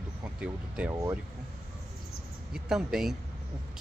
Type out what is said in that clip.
Do conteúdo teórico e também o